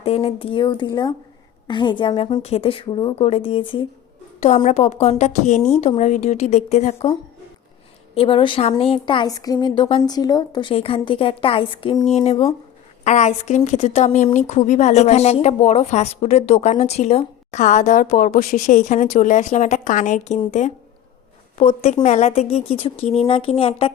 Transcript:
এনে দিয়েও দিল। এই যে আমি এখন খেতে শুরুও করে দিয়েছি। তো আমরা পপকর্নটা খেয়ে নিই, তোমরা ভিডিওটি দেখতে থাকো। এবার ওর সামনেই একটা আইসক্রিমের দোকান ছিল, তো সেইখান থেকে একটা আইসক্রিম নিয়ে নেব। আর আইসক্রিম খেতে তো আমি এমনি খুবই ভালোবাসি। এখানে একটা বড় ফাস্টফুডের দোকানও ছিল। খাওয়া দাওয়ার পর্ব শেষে এইখানে চলে আসলাম একটা কানের কিনতে। প্রত্যেক মেলাতে গিয়ে কিছু কিনি না কিনে একটা।